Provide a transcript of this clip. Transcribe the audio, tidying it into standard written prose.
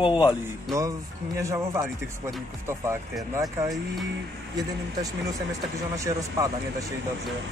Żałowali. No, nie żałowali tych składników, to fakt jednak, a i jedynym też minusem jest taki, że ona się rozpada, nie da się jej dobrze.